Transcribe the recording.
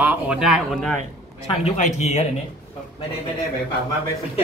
โอนได้โอนได้ ช่างยุคไอทีครับเดี๋ยวนี้ ไม่ได้หมายความว่าไม่